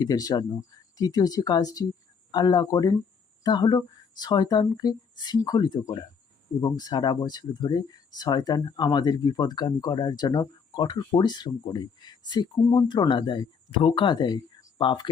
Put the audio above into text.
জন্য। তৃতীয় যে কাজটি আল্লাহ করেন তা হলো শয়তানকে শৃঙ্খলিত করা। এবং সারা বছর ধরে শয়তান আমাদের বিপদগামী করার জন্য কঠোর পরিশ্রম করে, সে কুমন্ত্রণা দেয়, ধোঁকা দেয়, পাপকে।